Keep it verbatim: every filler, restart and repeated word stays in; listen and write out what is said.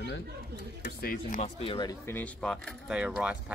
The season must be already finished, but they are rice.